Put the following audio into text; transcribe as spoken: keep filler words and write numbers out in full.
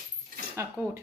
আকৌ উঠি।